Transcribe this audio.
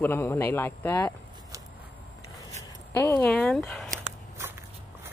With them when they like that. And